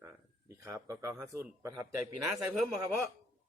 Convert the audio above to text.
ดีครับ 9950 ประทับใจ ปีหน้าใส่เพิ่มบ่ครับพ่อ